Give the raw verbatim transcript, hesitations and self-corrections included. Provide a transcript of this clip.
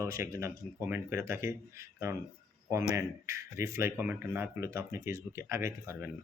একজন একজন কমেন্ট করে থাকে, কারণ comment reply comment না করলে তো আপনি ফেসবুকে আগাইতে পারবেন না।